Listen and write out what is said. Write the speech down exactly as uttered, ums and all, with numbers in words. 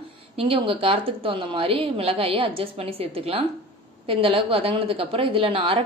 நீங்கள் உங்கள் காரத்துக்கு தகுந்த மாதிரி மிளகாயை அட்ஜஸ்ட் பண்ணி சேர்த்துக்கலாம். இப்போ இந்த அளவுக்கு வதங்கினதுக்கப்புறம் இதில் நான் அரை